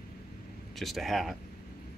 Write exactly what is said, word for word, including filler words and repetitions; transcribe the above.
Just a hat.